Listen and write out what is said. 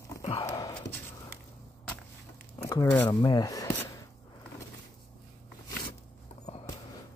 Clear out a mess.